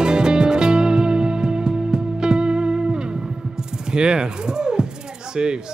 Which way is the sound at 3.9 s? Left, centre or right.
Right.